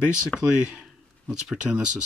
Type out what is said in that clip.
Basically, let's pretend this is